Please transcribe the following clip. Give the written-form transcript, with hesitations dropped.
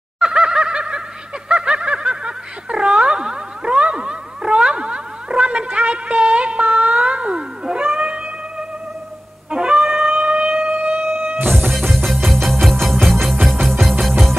រំរំរំរំមិនឆ្អែតទេបង។